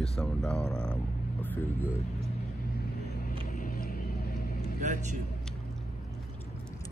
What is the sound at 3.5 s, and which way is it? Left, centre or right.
Vehicle, left.